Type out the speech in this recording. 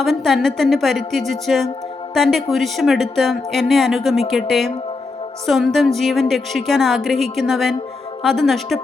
അവൻ തന്നെ തന്നെ പരിത്യജിച്ച് തന്റെ കുരിശുമെടുത്ത് എന്നെ അനുഗമിക്കട്ടെ. സ്വന്തം ജീവൻ രക്ഷിക്കാൻ ആഗ്രഹിക്കുന്നവൻ അത്.